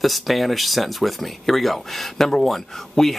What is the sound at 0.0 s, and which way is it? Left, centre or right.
Speech, centre.